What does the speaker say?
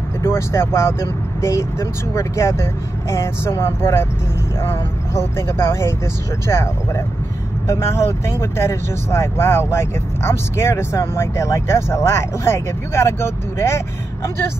The doorstep while them two were together, and someone brought up the whole thing about, hey, this is your child or whatever. But my whole thing with that is just like, wow, like if I'm scared of something like that, like that's a lot. Like if you got to go through that, I'm just